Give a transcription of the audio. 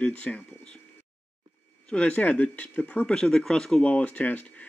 Samples. So as I said, the purpose of the Kruskal-Wallis test